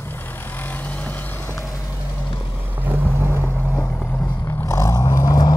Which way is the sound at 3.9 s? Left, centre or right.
Left.